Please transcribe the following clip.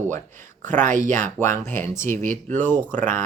วจ ใครอยากวางแผนชีวิตโรคร้าย